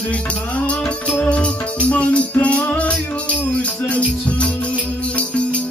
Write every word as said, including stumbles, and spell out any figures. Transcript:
गोर्खाको मन्त्र यो जप्छु।